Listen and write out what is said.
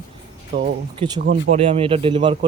তো কিছুক্ষণ পরে আমি এটা ডেলিভার।